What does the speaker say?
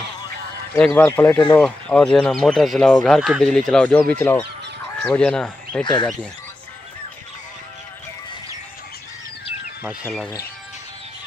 एक बार प्लेटें लो और जो है ना मोटर चलाओ, घर की बिजली चलाओ, जो भी चलाओ, वो जो है ना फिट हो जाती हैं माशाल्लाह से।